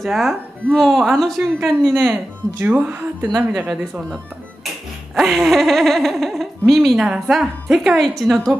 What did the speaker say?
じゃん。もうあの瞬間にね、ジュワーって涙が出そうになった。ミミならさ、世界一のトッ